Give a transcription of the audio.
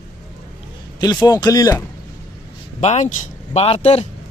Telefon qilinglar. Bank, barter.